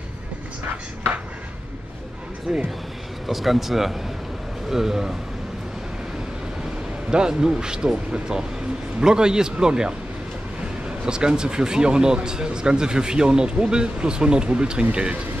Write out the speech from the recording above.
So, das Ganze, da nu что это? Blogger есть Blogger. Das Ganze für 400 Rubel plus 100 Rubel Trinkgeld.